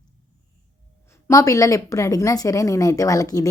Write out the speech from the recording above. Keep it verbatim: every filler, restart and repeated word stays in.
మా పిల్లలు ఎప్పుడు అడిగినా సరే నేనైతే వాళ్ళకి ఇదే.